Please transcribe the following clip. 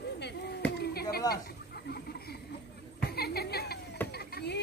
13.